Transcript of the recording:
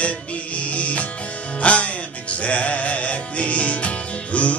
At me. I am exactly who.